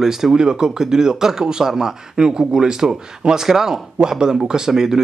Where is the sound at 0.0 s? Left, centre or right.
Centre.